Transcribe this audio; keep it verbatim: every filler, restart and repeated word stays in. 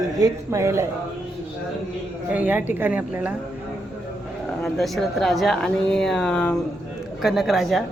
हेच महल आहे. हे या ठिकाणी आपल्याला अ, दशरथ राजा आणि अ, कनक राजा.